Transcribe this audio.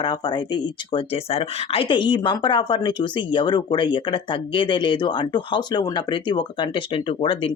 Offer అయితే ఇచ్చుకొచ్చేసారు. అయితే ఈ బంపర్ ఆఫర్ని చూసి ఎవరు కూడా ఎక్కడ తగ్గేదే లేదు అంటూ హౌస్లో ఉన్న ప్రతి ఒక్క కంటెస్టెంట్ కూడా దీనికి.